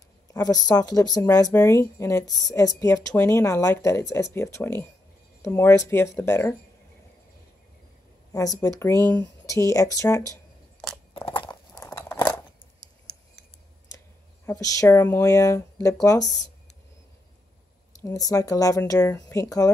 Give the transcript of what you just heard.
I have a Soft Lips in Raspberry, and it's SPF 20, and I like that it's SPF 20. The more SPF, the better. As with green tea extract. I have a Cherimoya lip gloss, and it's like a lavender pink color.